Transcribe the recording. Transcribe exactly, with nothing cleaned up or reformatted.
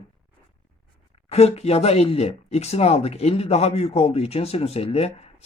kırk ya da elli. X'ini aldık. elli daha büyük olduğu için sinüs elli.